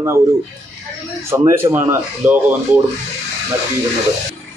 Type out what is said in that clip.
ഒരു സന്ദേശമാണ് ലോകമെമ്പോടും നൽകിയിരുന്നത്.